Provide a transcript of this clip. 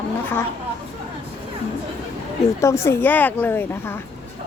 นะคะ อยู่ตรงสี่แยกเลยนะคะ